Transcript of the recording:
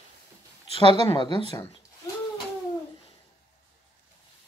Çıxardanmadın sən?